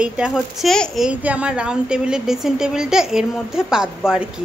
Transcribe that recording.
এইটা হচ্ছে এই যে আমার রাউন্ড টেবিলের ড্রেসিং টেবিলটা, এর মধ্যে পাতবো আর কি।